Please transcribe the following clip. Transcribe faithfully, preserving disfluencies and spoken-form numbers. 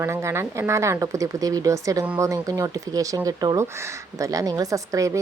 വേണം കാണാൻ. എന്നാലാണ് പുതിയ പുതിയ വീഡിയോസ് ഇടുമ്പോൾ നിങ്ങൾക്ക് നോട്ടിഫിക്കേഷൻ കിട്ടുള്ളൂ. അതുമല്ല, നിങ്ങൾ സബ്സ്ക്രൈബ്.